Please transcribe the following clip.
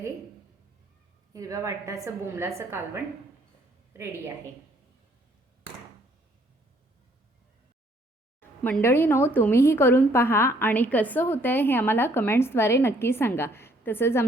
हे हिरव्या वाटणाचं बोंबलाचं कालवण रेडी आहे. मंडळीनो, तुम्हीही करून पहा आणि कसं होतं आहे हे आम्हाला कमेंट्सद्वारे नक्की सांगा. तसंच.